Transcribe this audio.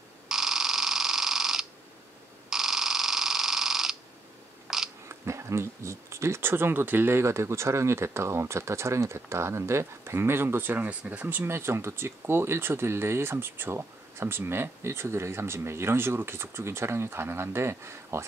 네, 한 1초 정도 delay가 되고 촬영이 됐다가 멈췄다 촬영이 됐다 하는데 100매 정도 촬영했으니까 30매 정도 찍고 1초 delay 30초, 30매, 1초 delay 30매 이런 식으로 계속적인 촬영이 가능한데.